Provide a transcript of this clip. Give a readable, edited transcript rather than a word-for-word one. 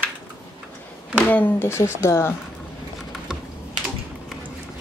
And then this is the